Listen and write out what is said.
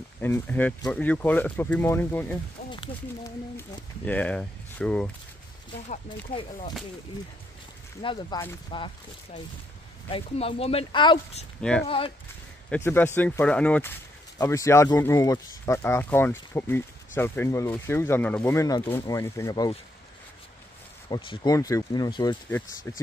And her, what do you call it, a fluffy morning, don't you? Oh, fluffy morning, yeah. Yeah, so... They're happening quite a lot lately. Now the van's back, it's like, right, come on, woman, out! Yeah. Come on. It's the best thing for it. I know it's, obviously I don't know what's, I can't put myself in Willow's shoes. I'm not a woman, I don't know anything about what she's going through, you know, so it's